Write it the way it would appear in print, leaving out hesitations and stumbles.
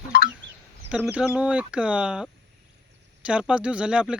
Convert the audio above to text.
तर मित्रांनो, एक 4-5 दिवस झाले आपले.